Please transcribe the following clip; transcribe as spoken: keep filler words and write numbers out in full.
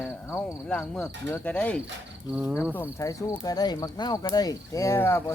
เฮาล้างเมื่อเกลือก็ได้ อืม น้ำส้มสายชูก็ได้มักนาวก็ได้ แต่ว่าบ่